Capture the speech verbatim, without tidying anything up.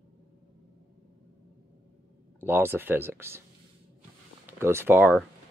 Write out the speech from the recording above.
Laws of physics. Goes far.